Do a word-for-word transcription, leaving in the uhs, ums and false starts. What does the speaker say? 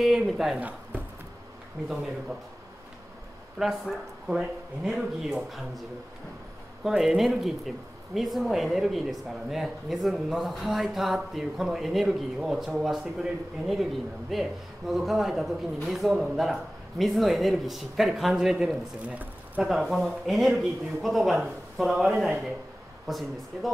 みたいな認めること。プラスこれエネルギーを感じる。これエネルギーって水もエネルギーですからね。水喉乾いたっていうこのエネルギーを調和してくれるエネルギーなんで、喉乾いた時に水を飲んだら水のエネルギーしっかり感じれてるんですよね。だからこのエネルギーという言葉にとらわれないでほしいんですけど。